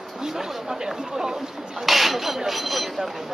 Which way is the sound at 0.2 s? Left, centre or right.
Centre.